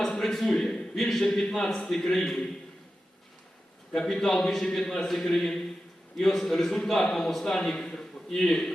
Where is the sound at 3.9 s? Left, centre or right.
Centre.